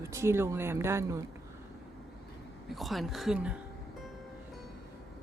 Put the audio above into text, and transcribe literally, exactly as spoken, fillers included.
ที่โรงแรมด้านนู้น มีควันขึ้นนะ